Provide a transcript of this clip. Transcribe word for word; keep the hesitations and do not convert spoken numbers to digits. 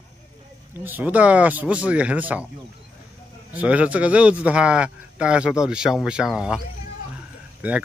熟的熟食也很少，所以说这个肉质的话，大家说到底香不香啊？等下。